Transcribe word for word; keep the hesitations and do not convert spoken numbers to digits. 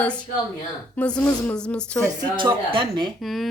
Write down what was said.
Hiç kalmıyor ha. Mız mız mız mız çok. Sesi çok değil mi?